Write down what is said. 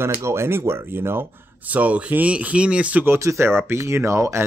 Gonna go anywhere, you know? So he needs to go to therapy, you know,